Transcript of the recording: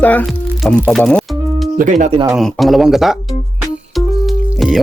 Pampabango. Lagay natin ang pangalawang gata. Ayun.